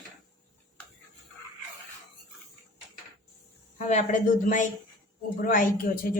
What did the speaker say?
હવે આપણે દૂધમાં એક ઉભરો આવી ગયો છે.